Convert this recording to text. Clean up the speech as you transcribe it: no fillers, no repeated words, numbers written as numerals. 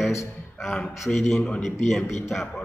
Trading on the BNB tab.